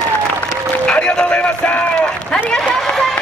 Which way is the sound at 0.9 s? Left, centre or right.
Centre.